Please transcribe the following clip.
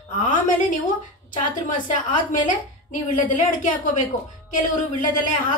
ಆಮೇಲೆ ನೀವು ಚಾತುರ್ಮಾಸ್ಯ ಆದಮೇಲೆ ನೀವು ವಿಳ್ಯದೆಲೆ ಅಡಿಕೆ ಹಾಕೋಬೇಕು. ಕೆಲವರು ವಿಳ್ಯದೆಲೆ.